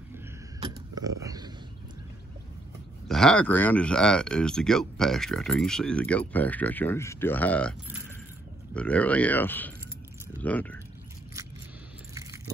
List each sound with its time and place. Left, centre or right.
0.6 s a sound: centre
3.1 s speech: centre
12.1 s biting: centre